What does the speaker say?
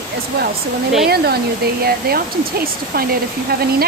As well. So when they land on you, they often taste to find out if you have any